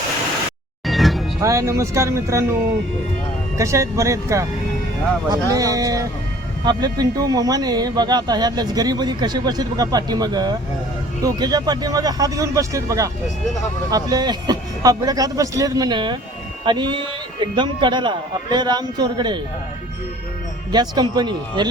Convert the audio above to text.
हाय, नमस्कार मित्रांनो, कसे आहेत? बरे आहेत का? आपले आपले पिंटू ममाने बघा आता ह्या लजगरीमध्ये कसे बसलेत बघा. पाठीमाग टोक्याच्या पाठीमाग हात घेऊन बसलेत बघा. आपले आपले हात बसलेत म्हणे. आणि एकदम कडाला आपले राम चोरगडे गॅस कंपनी.